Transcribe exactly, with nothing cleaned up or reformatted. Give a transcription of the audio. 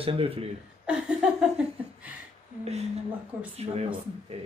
Sen de ütülüyor. Hmm, Allah korusun Şuraya bak. almasın.